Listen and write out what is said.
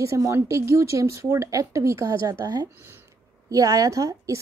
जिसे Montagu Chelmsford act भी कहा जाता है, ये आया था।